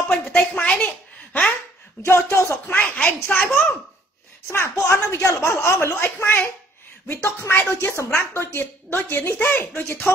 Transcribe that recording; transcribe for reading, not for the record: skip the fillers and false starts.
ពេញប្រទេសខ្មែរនេះហ៎យកចូលស្រុកខ្មែរឯងឆ្លើយផងស្មានពួកអស់ហ្នឹងវាយករបស់ល្អមកលក់ឲ្យខ្មែរវាទុកខ្មែរដូចជាសម្រាប់ដូចជានេះទេដូចជាធ។